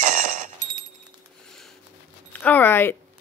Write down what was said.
Alright.